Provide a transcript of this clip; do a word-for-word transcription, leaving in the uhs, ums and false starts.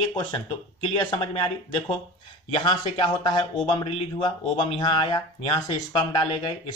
ये क्वेश्चन तो क्लियर समझ में आ रही। देखो यहां से क्या होता है, ओवम रिलीज हुआ, ओवम यहां आया, यहां से स्पर्म डाले गए।